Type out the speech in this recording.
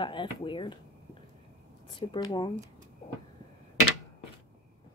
F weird. Super long.